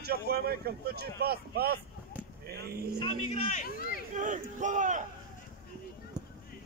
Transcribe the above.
Поемай към тъчи, пас, пас! Сам играй! Хова!